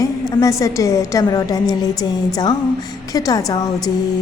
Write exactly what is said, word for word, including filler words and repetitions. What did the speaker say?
အမှတ်ဆယ့်တစ်တပ်မတော်တန်းမြင့်လေ့ကျင့်ကျောင်းခေတ္တကျောင်းအုပ်ကြီး။